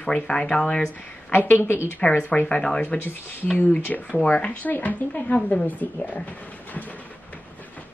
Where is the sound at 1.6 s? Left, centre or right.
Left.